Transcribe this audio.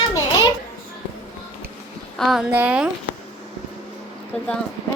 아, 네. 그 다음에.